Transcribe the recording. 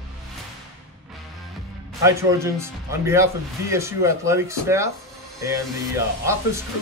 Hi Trojans, on behalf of the DSU athletic staff and the office crew